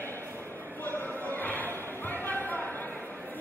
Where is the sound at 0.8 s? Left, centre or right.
Left.